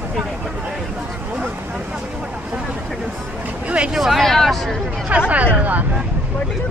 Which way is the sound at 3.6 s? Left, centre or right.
Right.